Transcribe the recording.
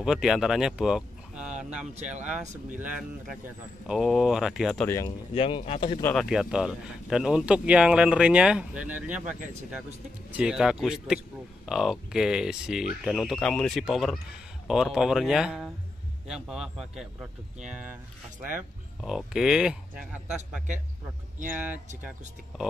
Power diantaranya box 6 CLA 9 radiator. Oh, radiator yang atas itu radiator. Dan untuk yang linernya? Linernya pakai JK Akustik. JK Akustik. Oke, sip. Dan untuk amunisi powernya? Yang bawah pakai produknya Paslab. Oke. Yang atas pakai produknya JK Akustik.